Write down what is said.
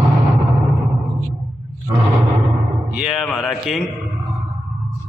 ये है हमारा किंग।